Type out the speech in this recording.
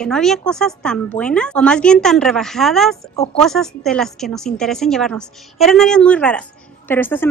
No había cosas tan buenas, o más bien tan rebajadas, o cosas de las que nos interesen llevarnos. Eran áreas muy raras, pero esta semana